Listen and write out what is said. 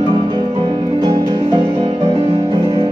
(no speech)